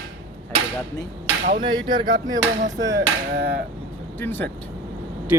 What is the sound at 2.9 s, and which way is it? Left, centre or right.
Hammer, right.